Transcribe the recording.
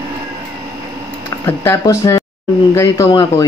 Pagtapos ng ganito mga koy,